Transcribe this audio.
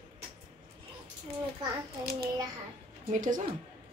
मिठो छ।